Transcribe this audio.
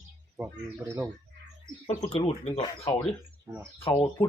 บอกบ่ได้ลง มันพุธกระรูดนึงก็เข้าดิ นั่นเหรอ เข้าพุธ